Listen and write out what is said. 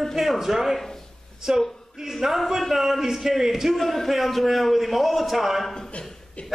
Pounds, right? So he's 9'9", he's carrying 200 pounds around with him all the time.